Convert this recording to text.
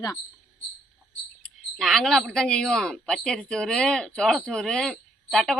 நாங்களும் அப்படித்தான் செய்வோம். பச்சரிசி சோறு, சோளச்சோறு, தட்டை.